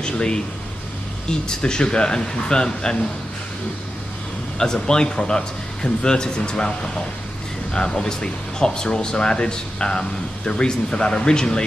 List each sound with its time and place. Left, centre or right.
0.0 s speech: left
4.6 s speech: centre